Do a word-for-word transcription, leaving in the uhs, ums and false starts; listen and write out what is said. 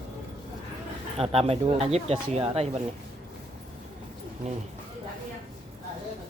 เอาตามไปดูอายิบจะเสืออะไรบันนี้ นี่